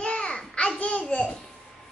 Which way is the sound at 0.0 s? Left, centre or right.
Left.